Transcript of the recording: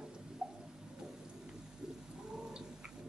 (no speech)